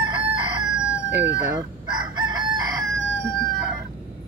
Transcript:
There you go.